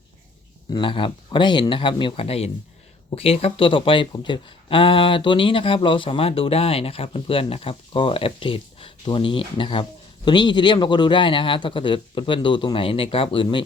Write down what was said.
นะครับก็ได้เห็นนะครับ มีโอกาสได้เห็น โอเคครับ ตัวต่อไปผมจะ ตัวนี้นะครับเราสามารถดูได้นะครับเพื่อนๆนะครับ ก็แอปเทรดตัวนี้นะครับ ตัวนี้Ethereum เราก็ดูได้นะฮะถ้าเกิดเพื่อนๆดูตรงไหนในกราฟอื่นไม่